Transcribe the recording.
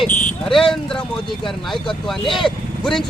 నరేంద్ర మోదీ గారి నాయకత్వాన్ని గురించి.